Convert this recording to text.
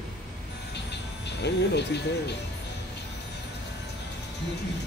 I ain't hear no T-Pain.